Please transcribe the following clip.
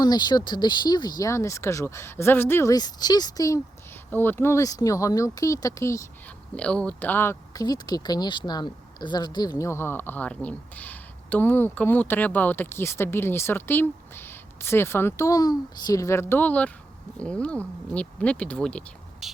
Насчет дощів я не скажу. Завжди лист чистий, от, ну, лист в нього мілкий такий, от, а квітки, звісно, завжди в нього гарні. Тому кому треба отакі стабільні сорти, це Фантом, Сільвер Долар, ну, не підводять.